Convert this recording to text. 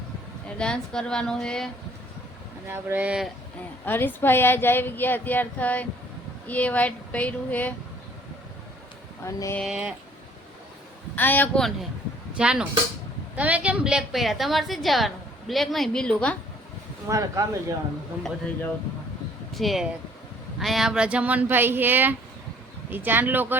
Dance કરવાનો છે. અને આપણે હરીશભાઈ આજ આવી ગયા તૈયાર થઈ, એ વ્હાઈટ પહેર્યું છે. અને અહીંયા કોણ છે? જાનો. તમે કેમ બ્લેક પહેર્યા? તમારે શી જવાનું? બ્લેક નહીં, બીલું કા? મારે કામે જવાનું, તમે બધા જાઓ તો. છે. અહીંયા આપણા જમનભાઈ છે, એ ચાંદલો.